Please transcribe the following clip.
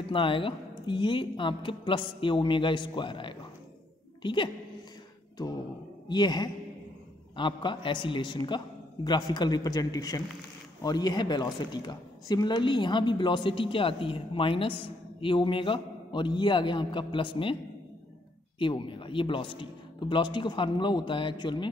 कितना आएगा, ये आपके प्लस ए ओमेगा स्क्वायर आएगा, ठीक है। तो ये है आपका एक्सीलरेशन का ग्राफिकल रिप्रेजेंटेशन और ये है वेलोसिटी का। सिमिलरली यहाँ भी वेलोसिटी क्या आती है, माइनस ए ओमेगा, और ये आ गया आपका प्लस में ए ओमेगा, ये वेलोसिटी। तो वेलोसिटी का फार्मूला होता है एक्चुअल में।